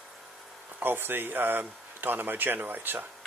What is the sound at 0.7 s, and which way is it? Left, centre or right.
Speech, right.